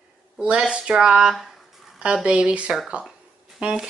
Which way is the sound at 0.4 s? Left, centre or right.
Centre.